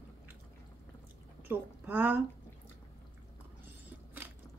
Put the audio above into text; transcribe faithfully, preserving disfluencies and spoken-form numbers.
쪽파.